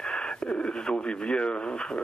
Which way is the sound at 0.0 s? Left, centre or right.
Centre.